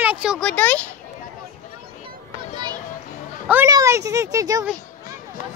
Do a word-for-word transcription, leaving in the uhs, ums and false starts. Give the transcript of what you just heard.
Nagsugod oy. Una ba si Teacher Joby?